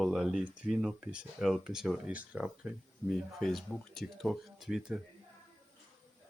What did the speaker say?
Літвінов після L після X крапка, мій Facebook, TikTok, Twitter.